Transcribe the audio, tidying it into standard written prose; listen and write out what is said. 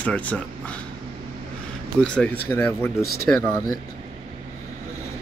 Starts up. Looks like it's going to have Windows 10 on it.